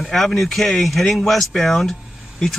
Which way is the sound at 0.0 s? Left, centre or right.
Centre.